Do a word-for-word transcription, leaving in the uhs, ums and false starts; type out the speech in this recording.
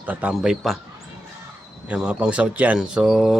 Tatambay pa. Yan, mga pang south yan. So,